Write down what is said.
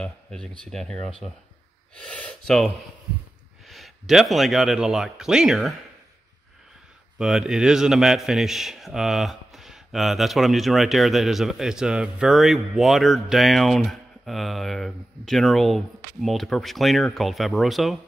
As you can see down here also. So definitely got it a lot cleaner, but it isn't a matte finish. That's what I'm using right there. That is it's a very watered down general multi-purpose cleaner called Faburoso.